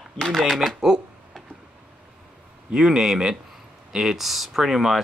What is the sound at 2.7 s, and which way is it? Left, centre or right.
Speech, centre.